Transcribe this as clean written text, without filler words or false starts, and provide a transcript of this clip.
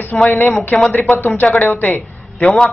महिने मुख्यमंत्रीपद तुमच्याकडे होते तेव्हा.